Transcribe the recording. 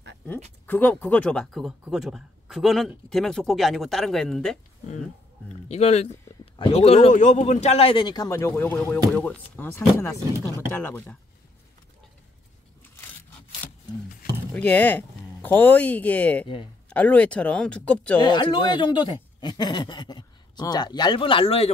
응? 그거 줘봐. 그거 줘봐. 그거는 대명석곡이 아니고 다른 거였는데. 응? 이걸 아, 요거 요 부분 잘라야 되니까 한번 요거 상처 났으니까 한번 잘라보자. 이게 거의 이게 예. 알로에처럼 두껍죠. 예, 알로에 정도 돼. 진짜 얇은 알로에.